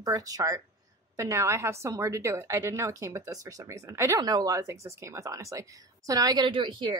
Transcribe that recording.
Birth chart, but now I have somewhere to do it. I didn't know it came with this for some reason. I don't know a lot of things this came with, honestly. So now I got to do it here.